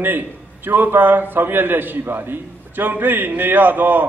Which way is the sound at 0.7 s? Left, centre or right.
Right.